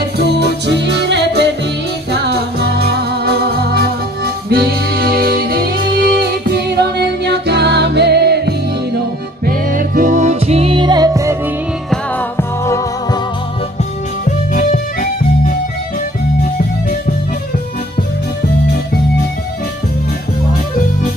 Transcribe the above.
Cucire per ricamare. Mi ritiro nel mio camerino per cucire, per ricamare.